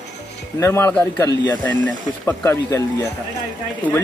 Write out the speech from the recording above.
निर्माण कार्य कर लिया था इनने, कुछ पक्का भी कर लिया था। तो।